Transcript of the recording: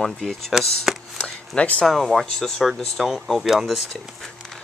VHS. Next time I watch The Sword in the Stone, it'll be on this tape.